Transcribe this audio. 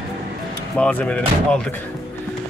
Malzemelerimizi aldık.